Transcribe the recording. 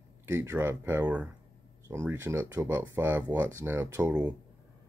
Gate drive power. So I'm reaching up to about 5 watts now total.